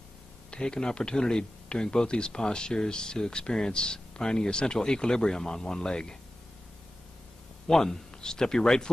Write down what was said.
Take an opportunity during both these postures to experience finding your central equilibrium on one leg. 1. Step your right foot.